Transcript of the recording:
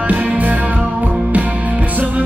Now. It's something.